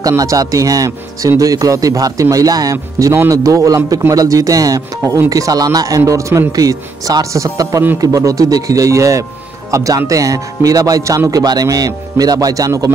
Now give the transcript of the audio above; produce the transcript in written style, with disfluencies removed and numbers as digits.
करना चाहती हैं। सिंधु इकलौती भारतीय महिला हैं जिन्होंने 2 ओलंपिक मेडल जीते हैं और उनकी सालाना एंडोर्समेंट फीस 60 से 70% की बढ़ोतरी देखी गई है। अब जानते हैं मीराबाई चानू के बारे में। मीराबाई चानू को।